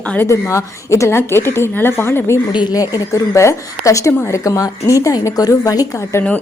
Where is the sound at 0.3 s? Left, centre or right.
Left.